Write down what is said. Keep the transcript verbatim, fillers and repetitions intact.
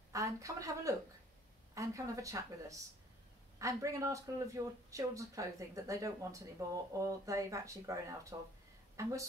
And come and have a look and come and have a chat with us. And bring an article of your children's clothing that they don't want anymore or they've actually grown out of, and we'll